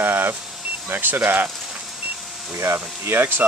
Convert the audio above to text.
Next to that, we have an EXI.